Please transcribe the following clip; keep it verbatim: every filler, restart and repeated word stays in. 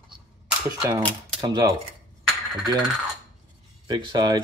Push down, comes out. Again, big side.